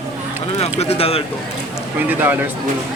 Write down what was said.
Ano lang, $20 to. $20 bull.